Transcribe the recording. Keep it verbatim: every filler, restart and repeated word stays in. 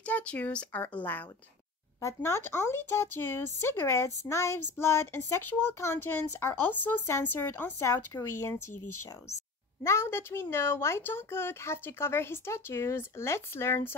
Tattoos are allowed. But not only tattoos, cigarettes, knives, blood, and sexual contents are also censored on South Korean T V shows. Now that we know why Jungkook have to cover his tattoos, let's learn some.